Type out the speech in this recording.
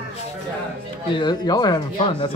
Yeah, y'all are having fun. That's